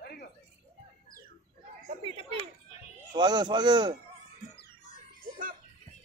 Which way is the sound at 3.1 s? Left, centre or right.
Centre.